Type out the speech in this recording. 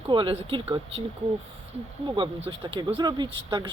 Ale za kilka odcinków mogłabym coś takiego zrobić, także.